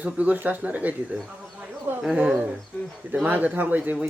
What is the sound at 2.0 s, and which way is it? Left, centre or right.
A man's voice, centre.